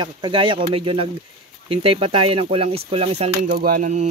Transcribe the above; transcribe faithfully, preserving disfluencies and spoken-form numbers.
Kagaya ko, medyo naghintay pa tayo ng kulang is kulang isang linggo gawa ng